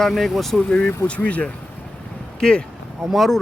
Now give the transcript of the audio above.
એક વસ્તુ એવી પૂછવી છે કે અમારું.